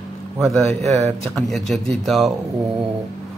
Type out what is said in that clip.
وهذا تقنية جديدة.